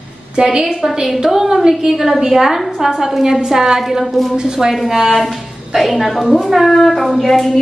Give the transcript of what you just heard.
Jadi seperti itu, memiliki kelebihan, salah satunya bisa dilengkung sesuai dengan keinginan pengguna. Kemudian ini